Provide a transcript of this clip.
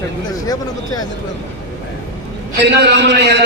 చిన్న రామయ్య.